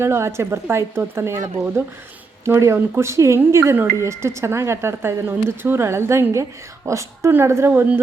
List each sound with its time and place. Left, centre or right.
0.0 s speech: right
5.3 s a woman's voice: right